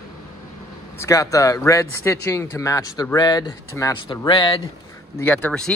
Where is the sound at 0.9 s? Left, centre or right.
Centre.